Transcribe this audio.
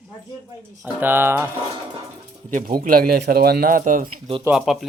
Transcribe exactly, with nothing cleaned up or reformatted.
आता इथे भूक लागली आहे सर्वांना, तर जो तो आपापले.